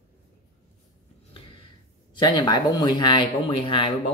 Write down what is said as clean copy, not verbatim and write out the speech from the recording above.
6 nhân 7 42, 42 với